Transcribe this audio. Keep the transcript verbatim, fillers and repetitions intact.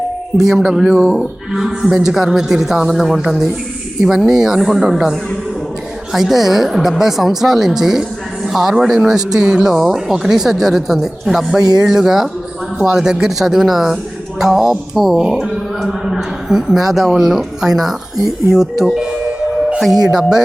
BMW Benz car మీద తిరిగితే ఆనందంగా ఉంటుంది. ఇవన్నీ అనుకుంటూ ఉంటారు. అయితే డెబ్బై సంవత్సరాల నుంచి హార్వర్డ్ యూనివర్సిటీలో ఒక రీసెర్చ్ జరుగుతుంది. డెబ్బై ఏళ్ళుగా వాళ్ళ దగ్గర చదివిన టాప్ మేధావులు అయిన యూత్ ఈ డెబ్బై.